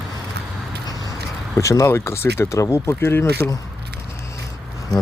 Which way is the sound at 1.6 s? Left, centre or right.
Left.